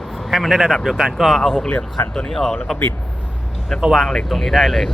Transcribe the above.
ให้มันได้ระดับเดียวกันก็เอาหกเหลี่ยมขันตัวนี้ออกแล้วก็บิด แล้วก็วางเหล็กตรงนี้ได้เลย